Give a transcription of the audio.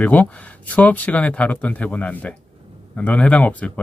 그리고 수업 시간에 다뤘던 대본은 안 돼. 넌 해당 없을 거야.